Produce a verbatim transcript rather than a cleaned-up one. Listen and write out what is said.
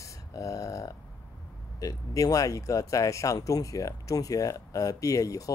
呃，呃，另外一个在上中学，中学呃毕业以后。